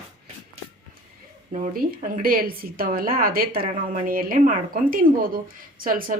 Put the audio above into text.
ನೋಡಿ, ಅಂಗಡಿಯಲ್ಲಿ ಸಿಗ್ತಾವಲ್ಲ, ಅದೇ ಥರ ನಾವು ಮನೆಯಲ್ಲೇ ಮಾಡ್ಕೊಂಡು ತಿನ್ಬೋದು. ಸ್ವಲ್ಪ ಸ್ವಲ್ಪ.